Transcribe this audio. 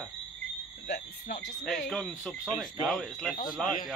That's not just me. It's gone subsonic now. It's left the light.